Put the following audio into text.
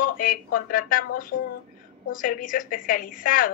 Contratamos un servicio especializado.